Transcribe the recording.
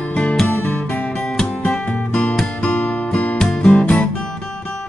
(no speech)